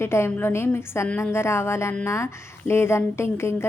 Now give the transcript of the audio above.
టైంలోనే మీకు సన్నంగా రావాలన్నా లేదంటే ఇంకా ఇంకా.